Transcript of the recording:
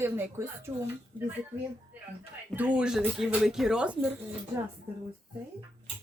Спортивний костюм. Дуже такий великий розмір. Джастер ось цей.